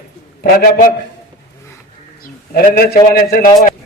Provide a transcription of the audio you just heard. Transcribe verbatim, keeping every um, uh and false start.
प्राध्यापक नरेंद्र चव्हाण यांचं नाव आहे.